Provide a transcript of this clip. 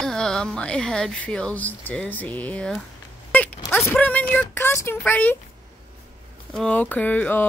My head feels dizzy. Quick, let's put him in your costume, Freddy. Okay,